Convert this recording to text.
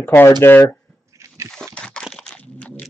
Card there.